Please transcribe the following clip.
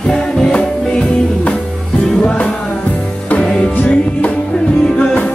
Can it mean to a daydream believer?